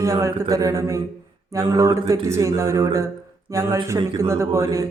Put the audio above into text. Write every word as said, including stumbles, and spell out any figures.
ഞങ്ങൾക്ക് തരണമേ. ഞങ്ങളോട് തെറ്റ് ചെയ്യുന്നവരോട് ഞങ്ങൾ ക്ഷമിക്കുന്നത് പോലെ.